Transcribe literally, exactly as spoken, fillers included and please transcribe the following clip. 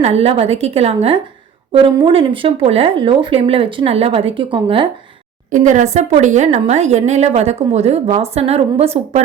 நல்லா வதக்கிக்கலாங்க. ஒரு மூணு நிமிஷம் போல் லோ ஃப்ளேமில் வச்சு நல்லா வதக்கிக்கோங்க. இந்த ரசப்பொடியை நம்ம எண்ணெயில் வதக்கும் போது வாசனை ரொம்ப சூப்பர்.